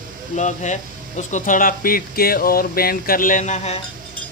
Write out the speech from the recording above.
Log है उसको थोड़ा पीट के और बेंड कर लेना है।